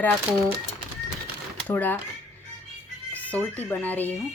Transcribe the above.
को थोड़ा सोल्टी बना रही हूँ।